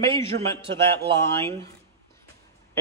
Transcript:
Measurement to that line.